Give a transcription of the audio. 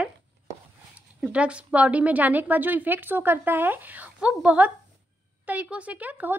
Drugs body में जाने के बाद जो इफेक्ट शो करता है वो बहुत तरीक़ों से क्या कहो।